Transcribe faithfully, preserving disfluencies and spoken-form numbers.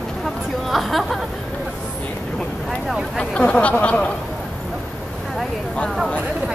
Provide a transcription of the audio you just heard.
他不听啊。拍一下，我拍给你。拍给你。